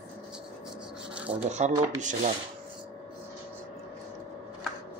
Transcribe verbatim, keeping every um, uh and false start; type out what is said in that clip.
O dejarlo biselado.